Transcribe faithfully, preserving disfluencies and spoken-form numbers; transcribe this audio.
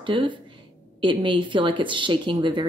It may feel like it's shaking the very